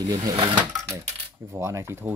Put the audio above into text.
Liên hệ với mình. Đây, cái vỏ này thì thôi.